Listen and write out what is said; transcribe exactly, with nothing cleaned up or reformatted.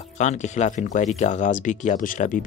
खान के खिलाफ इंक्वायरी का आगाज़ भी किया। बुशरा बीबी।